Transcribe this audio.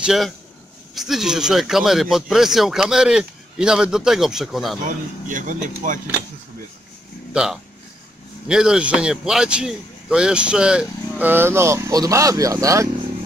Widzicie? Wstydzi się człowiek kamery, pod presją kamery i nawet do tego przekonany. Jak on nie płaci, to wszystko bierze. Tak. Nie dość, że nie płaci, to jeszcze no, odmawia, tak?